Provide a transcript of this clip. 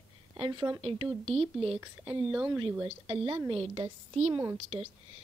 And from into deep lakes and long rivers Allah made the sea monsters.